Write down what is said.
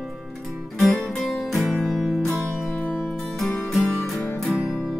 (no speech)